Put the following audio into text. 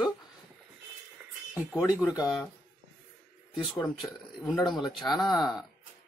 ఈ కోడి గురక తీసుకోవడం ఉండడం వల్ల చాలా.